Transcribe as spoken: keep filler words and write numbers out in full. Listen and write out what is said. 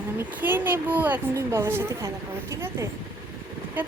আমি খেয়ে নেবো। এখন তুমি বাবার সাথে খেলা করো, ঠিক আছে? ঠিক আছে।